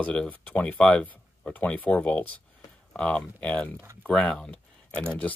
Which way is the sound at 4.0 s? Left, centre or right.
Centre.